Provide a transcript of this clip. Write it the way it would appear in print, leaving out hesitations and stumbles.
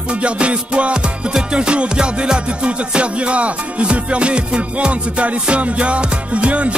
Faut garder espoir, peut-être qu'un jour de garder la tête haute ça te servira. Les yeux fermés, faut le prendre, c'est aller simple gars. Combien de